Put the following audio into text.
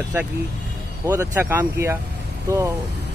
चर्चा की, बहुत अच्छा काम किया। तो।